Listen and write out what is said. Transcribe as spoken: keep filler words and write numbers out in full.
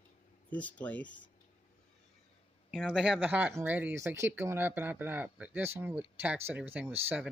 This place. You know, they have the hot and readies. They keep going up and up and up. But this one with tax and everything was seven.